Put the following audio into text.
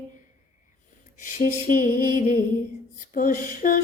শিশিরে স্পর্শ।